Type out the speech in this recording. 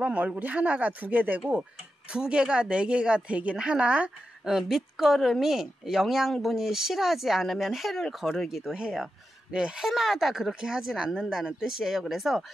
얼굴이 하나가 두 개 되고 두 개가 네 개가 되긴 하나 밑거름이 영양분이 실하지 않으면 해를 거르기도 해요. 네, 해마다 그렇게 하진 않는다는 뜻이에요. 그래서